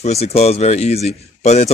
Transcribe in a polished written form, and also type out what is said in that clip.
Twist it closed, very easy. But it's